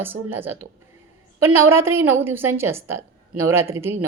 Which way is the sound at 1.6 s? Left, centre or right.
Centre.